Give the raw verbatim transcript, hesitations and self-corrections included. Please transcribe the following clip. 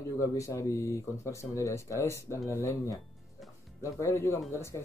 Juga bisa dikonversi menjadi S K S dan lain-lainnya. Dan Pak Eri juga menjelaskan.